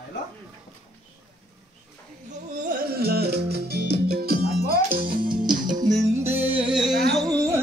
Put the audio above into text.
ल।